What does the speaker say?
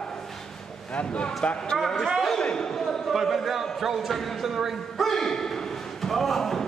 And we're back to where we started. Both men down, Joel Champions in the ring.